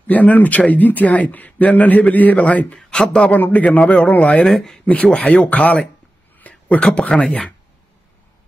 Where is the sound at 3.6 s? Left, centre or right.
Left.